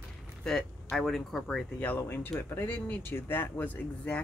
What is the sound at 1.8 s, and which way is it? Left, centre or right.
Speech, left.